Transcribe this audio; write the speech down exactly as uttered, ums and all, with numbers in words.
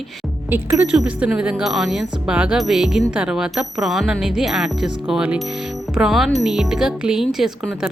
ఇక్కడ చూపిస్తున్న విధంగా ఆనియన్స్ బాగా వేగిన తర్వాత ప్రాన్ అనేది యాడ్ చేసుకోవాలి. ప్రాన్ నీట్గా క్లీన్ చేసుకున్న తర్వాత.